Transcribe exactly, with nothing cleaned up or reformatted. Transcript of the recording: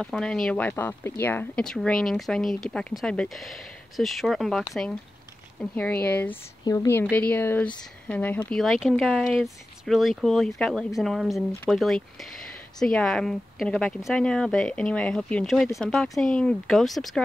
On it I need to wipe off, but yeah, it's raining, so I need to get back inside. But it's a short unboxing, and here he is. He will be in videos, and I hope you like him, guys. It's really cool. He's got legs and arms and he's wiggly. So yeah, I'm gonna go back inside now, but anyway, I hope you enjoyed this unboxing. Go subscribe.